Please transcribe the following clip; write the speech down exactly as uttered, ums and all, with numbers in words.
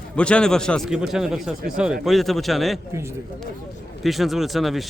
Bociany warszawskie, bociany warszawskie, sorry. Po ile te bociany? pięć dych. pięćdziesiąt złotych cena.